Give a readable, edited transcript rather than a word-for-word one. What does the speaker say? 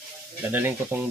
Dadalhin ko tong